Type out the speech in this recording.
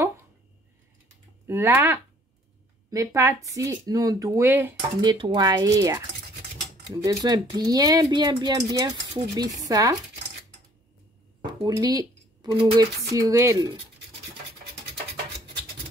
La, men pati nou dwe netwaye a. Nou bezwen byen, byen, byen, byen foubi sa pou li, pou nou retire l.